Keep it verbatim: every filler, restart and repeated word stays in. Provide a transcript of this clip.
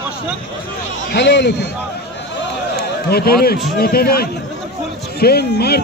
Halol ekan. Otabek, Otabek. Sen mard.